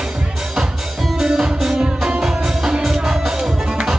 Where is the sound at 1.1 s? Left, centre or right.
Centre.